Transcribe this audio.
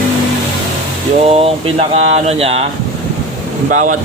Yung pinaka ano niya, bawat